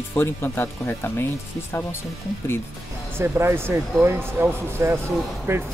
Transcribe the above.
Foram implantados corretamente, se estavam sendo cumpridos. Sebrae Sertões é um sucesso perfeito.